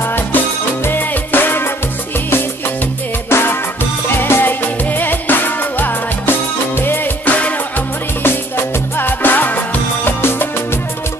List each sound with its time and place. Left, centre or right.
0.8 s music: left
3.3 s music: left
8.2 s music: left